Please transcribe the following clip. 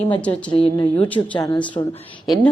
ఈ మధ్య వచ్చిన ఎన్నో యూట్యూబ్ ఛానల్స్లోను ఎన్నో.